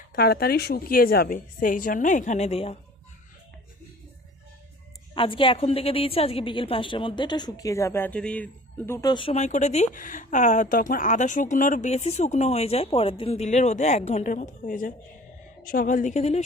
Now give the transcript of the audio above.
তাড়াতাড়ি শুকিয়ে যাবে, সেই জন্য এখানে দেয়া। আজকে এখন থেকে দিয়েছি, আজকে বিকেল 5টার মধ্যে এটা শুকিয়ে যাবে। আর যদি 2টোর সময় করে দিই তখন আধা শুকনোর বেশি শুকনো হয়ে যায়, পরের দিন দিলে রোদে 1 ঘন্টার মতো হয়ে যায়। সকাল দিকে দিলে।